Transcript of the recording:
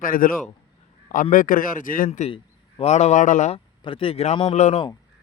పరిధిలో అంబేద్కర్ గారి జయంతి వాడవాడల ప్రతి గ్రామంలోనూ.